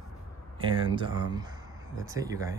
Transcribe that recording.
And that's it, you guys.